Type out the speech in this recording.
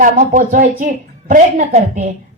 कामं पोचवायची प्रयत्न करते.